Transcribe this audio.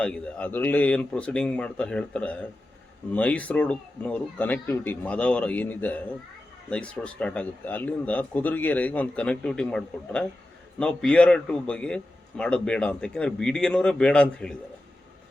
ಆಗಿದೆ. ಅದರಲ್ಲಿ ಏನು ಪ್ರೊಸೀಡಿಂಗ್ ಮಾಡ್ತಾ ಹೇಳ್ತಾರೆ, ನೈಸ್ ರೋಡ್ನವರು ಕನೆಕ್ಟಿವಿಟಿ ಮಾದಾವರ ಏನಿದೆ, nice road start ಆಗುತ್ತೆ, ಅಲ್ಲಿಂದ ಕುದುರೆಗೆರೆಗೆ ಒಂದು ಕನೆಕ್ಟಿವಿಟಿ ಮಾಡಿಕೊಟ್ರೆ ನಾವು PRR 2 ಬಗ್ಗೆ ಮಾಡೋದು ಬೇಡ ಅಂತ. ಯಾಕೆಂದರೆ BDAನವರೇ ಬೇಡ ಅಂತ ಹೇಳಿದ್ದಾರೆ.